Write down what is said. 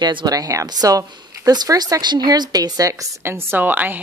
Guys what I have. So this first section here is basics, and so I